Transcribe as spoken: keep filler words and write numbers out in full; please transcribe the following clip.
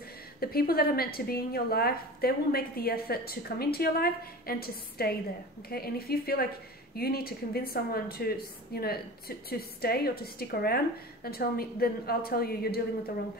The people that are meant to be in your life, they will make the effort to come into your life and to stay there, okay? And if you feel like you need to convince someone to, you know, to, to stay or to stick around and tell me, then I'll tell you you're dealing with the wrong